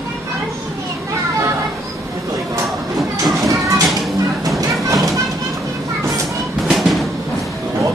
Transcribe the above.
Ist doch egal.